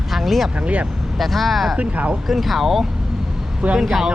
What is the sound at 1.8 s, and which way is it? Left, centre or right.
Speech, right.